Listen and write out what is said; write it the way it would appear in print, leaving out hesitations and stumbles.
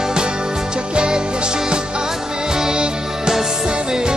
Csak egy esélyt adj még, lesz-e még?